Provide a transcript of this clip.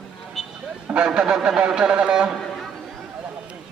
বলতে বলতে বল চলে গেল।